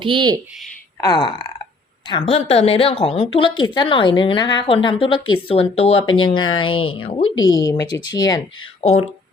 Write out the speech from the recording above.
ที่ ถามเพิ่มเติมในเรื่องของธุรกิจสักหน่อยหนึ่งนะคะ คนทำธุรกิจส่วนตัวเป็นยังไงอุ้ยดี Magician โอ